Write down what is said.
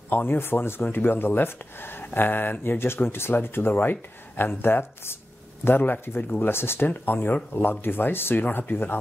On your phone is going to be on the left, and you're just going to slide it to the right, and that'll activate Google Assistant on your locked device, so you don't have to even